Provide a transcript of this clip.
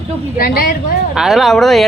2000 ரூபாய். அதெல்லாம் அப்படிதான்.